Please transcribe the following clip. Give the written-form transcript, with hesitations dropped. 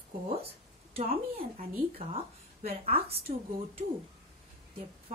Of course, Tommy and Anika were asked to go too. Their